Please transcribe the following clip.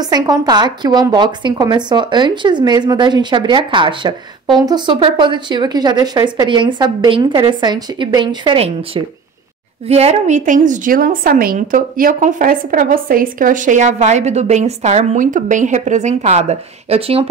Sem contar que o unboxing começou antes mesmo da gente abrir a caixa. Ponto super positivo que já deixou a experiência bem interessante e bem diferente. Vieram itens de lançamento e eu confesso para vocês que eu achei a vibe do bem-estar muito bem representada. Eu tinha um